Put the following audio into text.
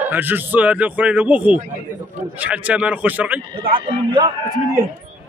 هاد جوج هاد الآخرين هو خو. شحال الثمن اخو الشرقي؟ هذا عطيني 108.